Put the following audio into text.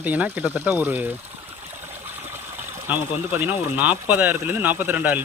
பார்த்தீங்கன்னா கிட்டத்தட்ட ஒரு நமக்கு வந்து பார்த்திங்கன்னா ஒரு 40,000லேருந்து 42,000.